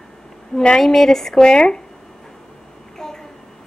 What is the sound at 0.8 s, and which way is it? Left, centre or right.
Speech, centre.